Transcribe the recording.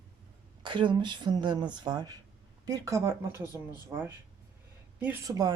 Kırılmış fındığımız var. Bir kabartma tozumuz var. Bir su bardağı.